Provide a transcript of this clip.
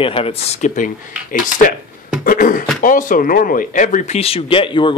Can't have it skipping a step. Also, normally, every piece you get, you are